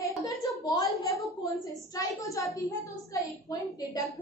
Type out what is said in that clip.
अगर जो बॉल है वो कोन से स्ट्राइक हो जाती है तो उसका एक पॉइंट डिडक्ट।